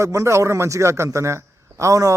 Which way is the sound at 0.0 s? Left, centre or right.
Right.